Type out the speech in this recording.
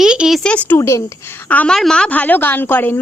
He is a student. আমার মা ভালো গান করেন।